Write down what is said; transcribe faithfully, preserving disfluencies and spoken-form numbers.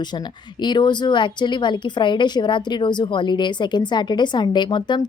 ఈరోజు యాక్చువల్లీ వాళ్ళకి ఫ్రైడే శివరాత్రి రోజు holiday, second Saturday Sunday మొత్తం.